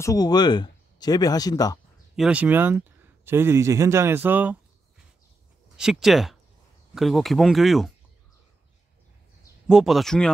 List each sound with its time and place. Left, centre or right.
0.0 s speech: centre
2.1 s speech: centre
5.8 s speech: centre
9.7 s speech: centre